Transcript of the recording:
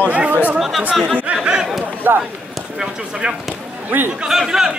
Là. Oui.